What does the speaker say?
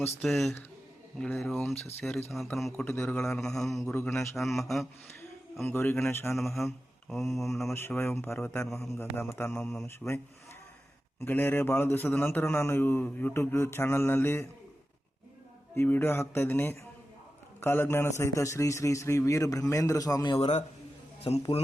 ನಮಸ್ತೆ ಗೆಳೆಯರು. ಓಂ ಸಸ್ಯಾರಿ ಸನಾತನ ಮುಕ್ಕೋಟಿ ದೇವರುಗಳ ನಮಃ. ಓಂ ಗುರು ಗಣೇಶ ನಮಃ. ಓಂ ಗೌರಿ ಗಣೇಶ ನಮಃ. ಓಂ ಓಂ ನಮಃ ಶಿವಾಯ. ಓಂ ಪಾರ್ವತ ನಮಃ. ಓಂ ಗಂಗಾ ಮಾತಾ ನಮಃ. ಓಂ ನಮಃ ಶಿವಾಯ. ಗೆಳೆಯರೇ, ಭಾಳ ದಿವಸದ ನಂತರ ನಾನು ಯೂಟ್ಯೂಬ್ ಚಾನಲ್ನಲ್ಲಿ ಈ ವಿಡಿಯೋ ಹಾಕ್ತಾಯಿದ್ದೀನಿ. ಕಾಲಜ್ಞಾನ ಸಹಿತ ಶ್ರೀ ಶ್ರೀ ಶ್ರೀ ವೀರ ಬ್ರಹ್ಮೇಂದ್ರ ಸ್ವಾಮಿಯವರ ಸಂಪೂರ್ಣ.